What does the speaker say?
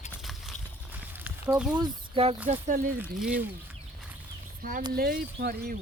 সবুজ গাছগাছালির view ছাড়লেই for you.